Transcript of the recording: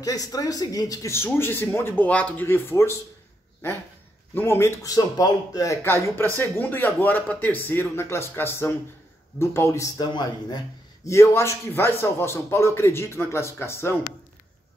Que é estranho o seguinte, que surge esse monte de boato de reforço, né? No momento que o São Paulo caiu para segundo e agora para terceiro na classificação do Paulistão aí, né? E eu acho que vai salvar o São Paulo, eu acredito na classificação.